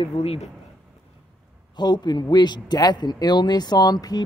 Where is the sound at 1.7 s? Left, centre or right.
Left.